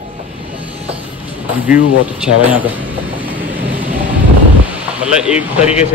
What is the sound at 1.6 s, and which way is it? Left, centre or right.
Speech, centre.